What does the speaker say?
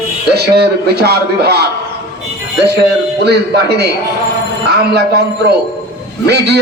দেশের বিচার বিভাগ, দেশের পুলিশ বাহিনী, আমলাতন্ত্র, মিডিয়া।